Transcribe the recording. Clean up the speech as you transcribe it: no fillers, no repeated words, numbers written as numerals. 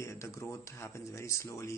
The growth happens very slowly.